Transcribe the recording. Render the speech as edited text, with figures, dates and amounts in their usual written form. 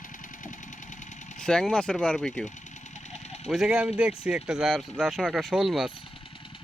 স্যাং মাছের বারবিকিউ। ওই জায়গায় আমি দেখছি একটা যার সময় একটা শোল মাছ।